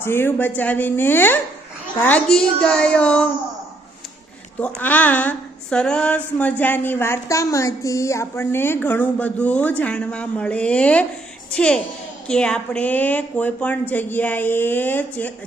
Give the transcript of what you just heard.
જીવ બચાવીને ભાગી ગયો. તો આ સરસ મજાની વાર્તામાંથી આપણને ઘણું બધું જાણવા મળે છે કે આપણે કોઈ પણ જગ્યાએ.